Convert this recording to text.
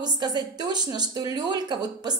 Сказать точно, что Лёлька вот.